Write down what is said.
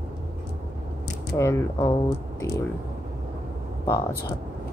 NO.87。